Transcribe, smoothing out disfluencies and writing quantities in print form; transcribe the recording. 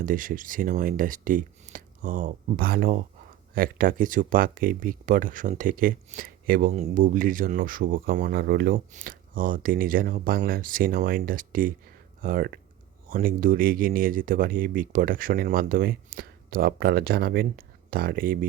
বাংলাদেশের cinema industry ভালো একটা কিছু পাক এই বিগ প্রোডাকশন থেকে, এবং বুবলির জন্য শুভকামনা রইল, তিনি যেন বাংলা সিনেমা ইন্ডাস্ট্রি আর অনেক দূর এগিয়ে নিয়ে যেতে পারে এই বিগ প্রোডাকশনের মাধ্যমে। তো আপনারা জানাবেন তার এই।